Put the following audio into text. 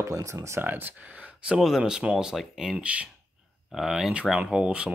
Uplins on the sides. Some of them as small as like inch round holes. Some